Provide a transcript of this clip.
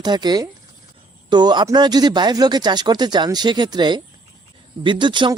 থাকে। তো আপনারা যদি বায়োফ্লকে চাষ করতে চান সেক্ষেত্রে বিদ্যুৎ সংকট।